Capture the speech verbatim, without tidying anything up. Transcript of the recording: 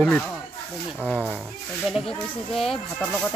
বমিত? অঁ, বমিত। অঁ। তো বেলেগে কৈছে যে ভাতৰ লগতে।